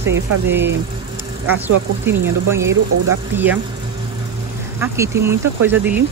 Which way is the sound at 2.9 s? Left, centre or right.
Right.